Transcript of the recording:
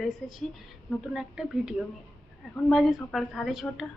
এসেছি নতুন একটা ভিডিও নিয়ে। এখন বাজে সকাল 6:30।